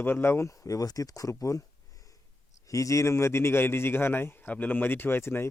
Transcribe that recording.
Labour लावून व्यवस्थित खुरपून ही जी मधी निघालेली जी घाण आहे आपल्याला मध्ये ठेवायची नाही.